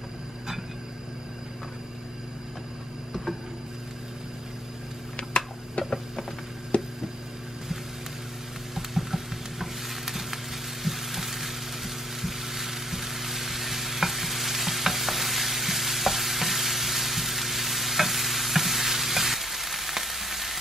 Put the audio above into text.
(no speech)